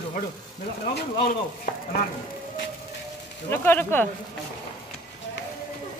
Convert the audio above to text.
रुको रुको।